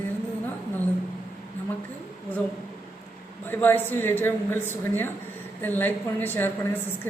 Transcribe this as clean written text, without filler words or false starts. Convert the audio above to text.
இருந்ததுன்னா நல்லது, நமக்கு உதவும். Bye bye, see later. உங்கள் சுகன்யா. தென் லைக் பண்ணுங்கள், ஷேர் பண்ணுங்கள், சப்ஸ்கிரைப்.